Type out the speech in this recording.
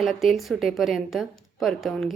याला तेल सुटेपर्यंत परतवून.